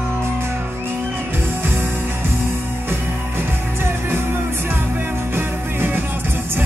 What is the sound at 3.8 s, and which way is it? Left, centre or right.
Music, right.